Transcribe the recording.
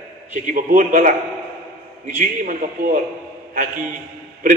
sha kiba bun balang. Ngi ju ïohi man ka por ha ki print.